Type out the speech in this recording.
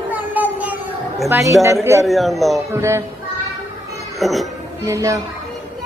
എല്ലാരും കറിയാണല്ലോ. ഇവിടെ ഇല്ലല്ലോ.